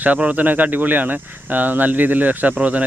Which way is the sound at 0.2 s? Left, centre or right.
Right.